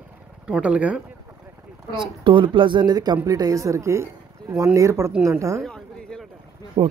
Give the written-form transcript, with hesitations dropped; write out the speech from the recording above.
టోటల్గా toll plaza అనేది complete అయ్యేసరికి 1 ఇయర్ పడుతుందంట.